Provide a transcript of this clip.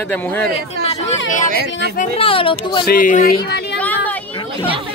De mujer. Bien aferrado, los tuvo Sí.